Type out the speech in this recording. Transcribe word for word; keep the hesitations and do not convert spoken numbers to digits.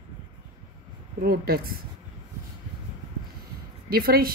root x. Differentiate.